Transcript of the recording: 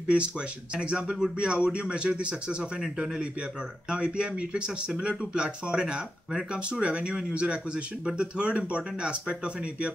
Based questions. An example would be, how would you measure the success of an internal API product? Now, API metrics are similar to platform or an app when it comes to revenue and user acquisition, but the third important aspect of an API